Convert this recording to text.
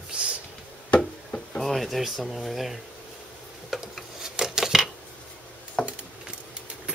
Oh wait, there's some over there.